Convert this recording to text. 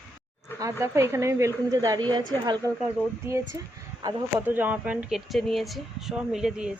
আর দেখো এখানে আমি বেলকনিতে দাঁড়িয়ে আছি, হালকা হালকা রোদ দিয়েছে। আর দেখো কত জামা প্যান্ট কেটে নিয়েছে, সব মিলে দিয়েছে।